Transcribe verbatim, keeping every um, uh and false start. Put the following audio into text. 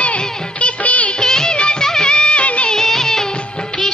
किसी की नजर ने।